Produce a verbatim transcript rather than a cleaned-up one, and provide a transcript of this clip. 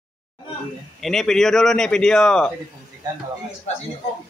Ini video dulu nih, video. Difungsikan kalau Ini sebelah sini, Om.